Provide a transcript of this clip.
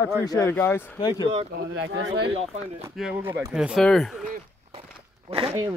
I appreciate it, guys. Thank you. Going back this way? I'll find it. Yeah, we'll go back this way. Yes, sir. What's that?